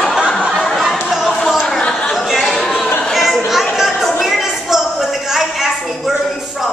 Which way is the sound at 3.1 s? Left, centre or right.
Centre.